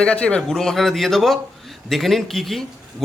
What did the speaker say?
হয়ে গেছে, এবার গুঁড়ো মশলা দিয়ে দেবো। দেখে নিন কী কী।